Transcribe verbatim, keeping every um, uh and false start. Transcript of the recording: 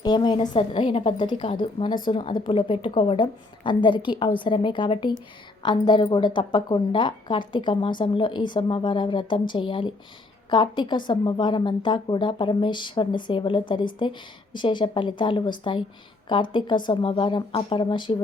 ఏమైనా సరైన పద్ధతి కాదు. మనసును అదుపులో పెట్టుకోవడం అందరికీ అవసరమే కాబట్టి అందరూ కూడా తప్పకుండా కార్తీక మాసంలో ఈ సోమవార వ్రతం చేయాలి. కార్తీక సోమవారం అంతా కూడా పరమేశ్వరుని సేవలో తరిస్తే విశేష ఫలితాలు వస్తాయి. కార్తీక సోమవారం ఆ పరమశివుని.